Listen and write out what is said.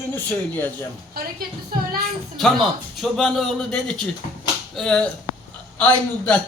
Söyleyeceğim. Hareketli söyler misin? Tamam. Çobanoğlu dedi ki ay müddet.